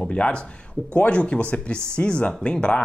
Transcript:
Imobiliários, o código que você precisa lembrar